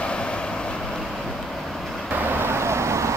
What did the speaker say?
(no speech)